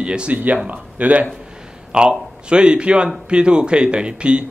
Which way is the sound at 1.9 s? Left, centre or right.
Centre.